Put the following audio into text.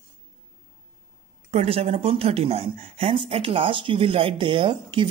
27 upon 39. Hence at last you will write there ki.